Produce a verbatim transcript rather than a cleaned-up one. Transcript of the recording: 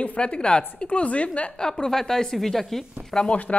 O frete grátis. Inclusive, né, aproveitar esse vídeo aqui para mostrar.